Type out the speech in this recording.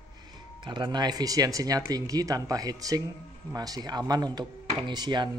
Karena efisiensinya tinggi tanpa heatsink, masih aman untuk pengisian